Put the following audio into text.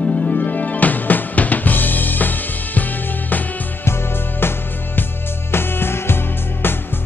(no speech)